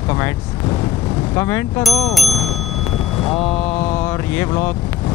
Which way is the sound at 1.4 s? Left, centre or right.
Centre.